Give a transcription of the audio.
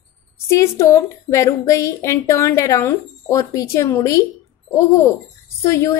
She stopped, वह रुक गई, and turned around, और पीछे मुड़ी। ओहो, सो you